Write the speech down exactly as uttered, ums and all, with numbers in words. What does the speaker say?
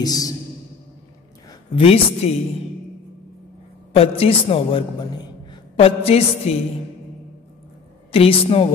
વીસથી પચીસનો વર્ગ બને, પચીસથી ત્રીસનો.